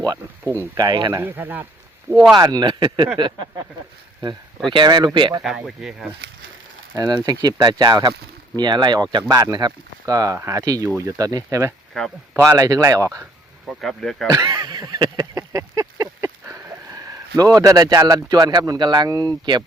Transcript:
วดพุ่งไกลขนาด ดีขนาด ว่าน โอเคไหมลูกพี่ ครับโอเคครับ อันนั้นช่างชีพตาเจ้าครับ เมียไล่ออกจากบ้านนะครับ ก็หาที่อยู่อยู่ตอนนี้ใช่ไหม ครับ เพราะอะไรถึงไล่ออก เพราะกลับเดือครับ รู้ท่านอาจารย์ลันจวนครับนุ่นกำลังเก็บ